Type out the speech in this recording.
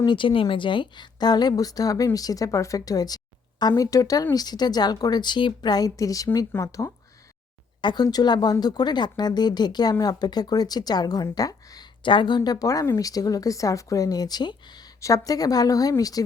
নিচে নেমে যায়, তাহলে বুঝতে হবে মিষ্টিটা পারফেক্ট হয়েছে। আমি টোটাল মিষ্টিটা জাল করেছি প্রায় 30 মিনিট মতো। এখন চুলা বন্ধ করে ঢাকনা দিয়ে ঢেকে আমি অপেক্ষা করেছি 4 ঘন্টা। 4 ঘন্টা পর আমি মিষ্টিগুলোকে সার্ভ করে নিয়েছি। সবথেকে ভালো হয় মিষ্টি।